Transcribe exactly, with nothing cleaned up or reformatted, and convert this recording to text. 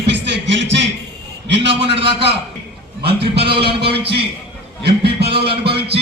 గెలిపిస్తే గెలిచి నిన్న మొన్నటి దాకా మంత్రి పదవులు అనుభవించి, ఎంపీ పదవులు అనుభవించి.